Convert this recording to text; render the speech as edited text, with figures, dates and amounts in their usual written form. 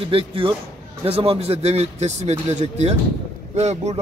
Bekliyor. Ne zaman bize DEM'i teslim edilecek diye. Ve burada.